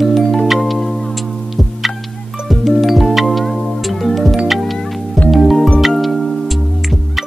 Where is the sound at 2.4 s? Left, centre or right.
Centre.